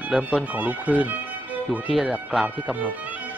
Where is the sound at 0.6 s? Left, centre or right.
Right.